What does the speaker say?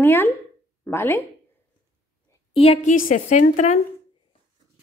Lineal, ¿vale? Y aquí se centran.